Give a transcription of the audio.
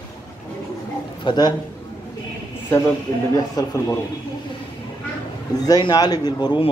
فده السبب اللي بيحصل في البارومة. إزاي نعالج البارومة؟